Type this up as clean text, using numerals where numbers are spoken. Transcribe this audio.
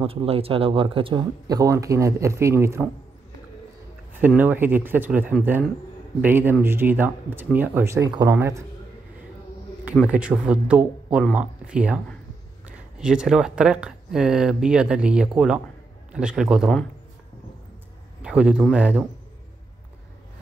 ورحمة الله تعالى وبركاته. إخوان، كاين هاد 2000 متر في النواحي ديال ثلاث ولاد حمدان، بعيدة من جديدة ب 28 كيلومتر. كما كتشوفوا الضوء والماء فيها. جات على واحد الطريق بياضة اللي هي كولا على شكل كودرون. الحدود هما هادو.